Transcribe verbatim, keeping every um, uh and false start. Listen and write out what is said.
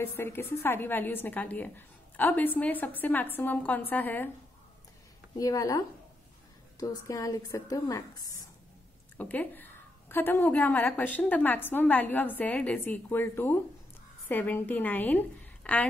इस तरीके से सारी वैल्यूज निकाली है। अब इसमें सबसे मैक्सिमम कौन सा है? ये वाला, तो उसके यहाँ लिख सकते हो मैक्स। ओके, खत्म हो गया हमारा question. The maximum value of z is equal to seventy nine and.